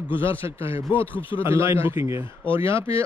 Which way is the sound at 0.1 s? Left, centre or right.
Right.